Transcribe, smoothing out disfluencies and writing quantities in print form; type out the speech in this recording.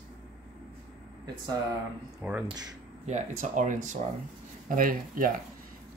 It's orange. Yeah, it's an orange one. And I, yeah.